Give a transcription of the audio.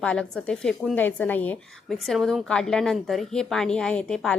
पालकचं ते फेकून द्यायचं नाही आहे. मिक्सरमधून काढल्यानंतर हे पाणी आहे ते.